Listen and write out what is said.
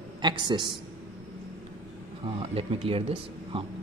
Axis. Let me clear this.